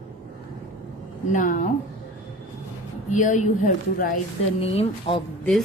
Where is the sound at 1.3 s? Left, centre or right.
Left.